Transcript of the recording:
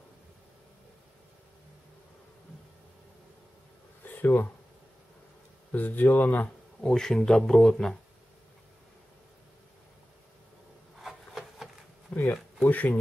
Все сделано очень добротно. Я очень